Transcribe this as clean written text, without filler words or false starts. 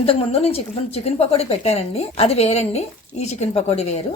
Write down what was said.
ఇంతకుముందు నేను చికెన్ పకోడీ పెట్టానండి, అది వేరండి, ఈ చికెన్ పకోడీ వేరు.